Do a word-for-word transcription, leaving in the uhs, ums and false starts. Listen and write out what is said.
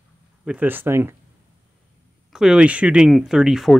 with this thing. Clearly shooting thirty, forty.